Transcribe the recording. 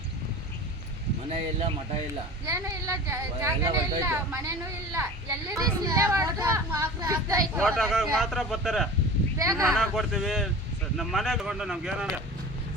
ಮನೆ ಇಲ್ಲ, ಮಠ ಇಲ್ಲ. ಏನು ಇಲ್ಲ, ಜಾಗನೇ ಇಲ್ಲ, ಮನೇನೂ ಇಲ್ಲ. ಎಲ್ಲಿ ಶಿಲೆ ಹೊಡ್ದು ಬಿದ್ದೋಯ್ತು. ಓಟ್ ಹಾಕಾಗ ಮಾತ್ರ ಬರ್ತಾರೆ. ಬೇಗ. ನಿಮ್ಮ ಮನೆ ಕೊಡ್ತೀವಿ, ನಮ್ಮ ಮನೆ ತಗೊಂಡು ನಮ್ಗೆ ಏನೋ.